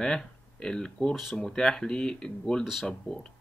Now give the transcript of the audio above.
الكورس متاح لل gold support.